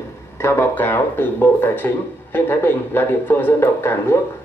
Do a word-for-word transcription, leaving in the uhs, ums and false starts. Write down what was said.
Theo báo cáo từ Bộ Tài chính, huyện Thái Bình là địa phương dẫn đầu cả nước.